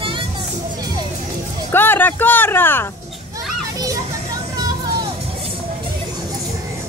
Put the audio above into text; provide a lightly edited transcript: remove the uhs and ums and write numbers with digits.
¡Corra, corra!